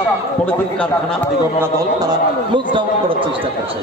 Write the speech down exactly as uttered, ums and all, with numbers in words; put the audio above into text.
Polythene কারখানা দিগঙ্গা দল তারা ক্লোজ ডাউন করার চেষ্টা করছে।